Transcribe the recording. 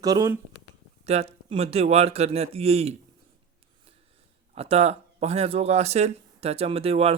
करून त्यामध्ये वाढ करण्यात येईल. आता पाहण्याजोगा असेल, त्याच्यामध्ये वाढ.